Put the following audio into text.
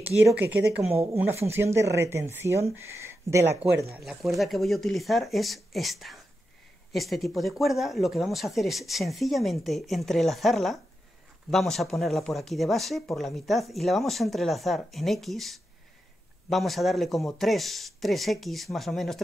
Quiero que quede como una función de retención de la cuerda. La cuerda que voy a utilizar es esta. Este tipo de cuerda, lo que vamos a hacer es sencillamente entrelazarla. Vamos a ponerla por aquí de base, por la mitad, y la vamos a entrelazar en X. Vamos a darle como 3x más o menos,